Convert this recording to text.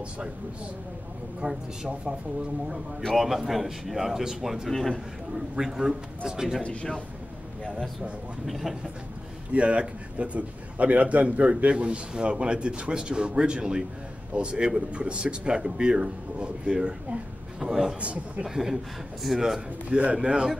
Cypress. You'll carve the shelf off a little more? Yo, I'm not finished. Yeah, I just wanted to regroup. It's a pretty hefty shelf. Yeah, that's what I wanted. Yeah, that's a. I mean, I've done very big ones. When I did Twister originally, I was able to put a six-pack of beer up there. And yeah, now.